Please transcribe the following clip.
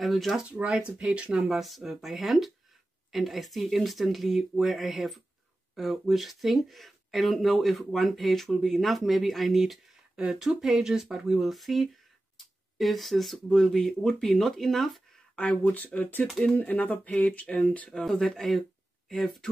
I will just write the page numbers by hand, and I see instantly where I have which thing. I don't know if one page will be enough. Maybe I need two pages, but we will see. If this would be not enough, I would tip in another page, and so that I have two.